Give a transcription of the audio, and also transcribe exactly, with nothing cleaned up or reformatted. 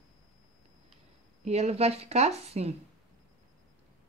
E ela vai ficar assim.